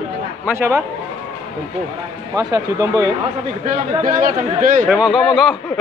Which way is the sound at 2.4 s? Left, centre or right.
Centre.